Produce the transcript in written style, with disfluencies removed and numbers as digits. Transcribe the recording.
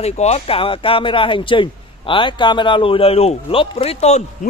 Thì có cả camera hành trình. Đấy, camera lùi đầy đủ, lốp Bridgestone.